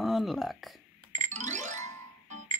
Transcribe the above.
Luck.